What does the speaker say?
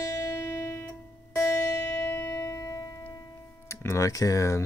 And then I can